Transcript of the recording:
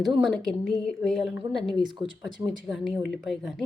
మనకి ఎన్ని వేయాలనుకుంటే అన్ని వేసుకోవచ్చు, పచ్చిమిర్చి కానీ ఉల్లిపాయ కానీ.